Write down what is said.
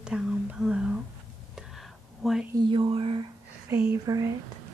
Down below what your favorite